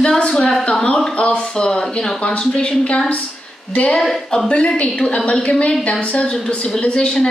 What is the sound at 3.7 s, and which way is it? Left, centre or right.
A woman's voice, left.